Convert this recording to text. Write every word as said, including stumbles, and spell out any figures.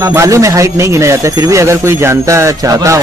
मालूम है हाइट नहीं गिना जाता, फिर भी अगर कोई जानता चाहता हो।